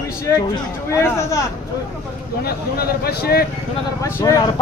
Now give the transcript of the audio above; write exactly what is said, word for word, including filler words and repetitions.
चोवीसशे एक, चोवीस, चोवीस, दोन दोन हजार पाचशे, दोन हजार पाचशे.